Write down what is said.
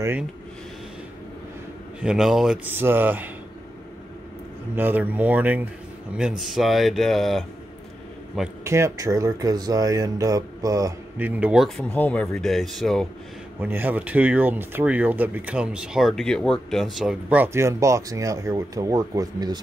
Rain. You know, it's another morning. I'm inside my camp trailer because I end up needing to work from home every day. So when you have a 2-year-old and a 3-year-old, that becomes hard to get work done. So I brought the unboxing out here to work with me this